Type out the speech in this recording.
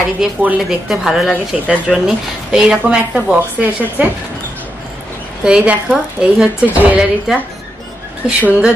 দিয়ে পরলে দেখতে ভালো লাগে, সেটার জন্যে। তো এইরকম একটা বক্সে এসেছে। তো এই দেখো, এই হচ্ছে জুয়েলারিটা, কি সুন্দর।